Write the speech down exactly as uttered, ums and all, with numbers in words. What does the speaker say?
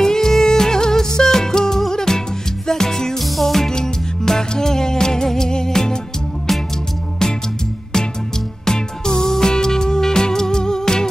Feel so good that you holding my hand. Ooh.